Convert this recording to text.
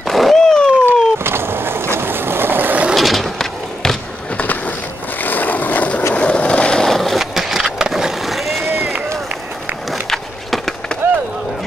Woo!